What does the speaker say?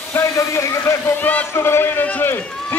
Zijn dat hier in gevecht voor plaats nummer 1 en 2.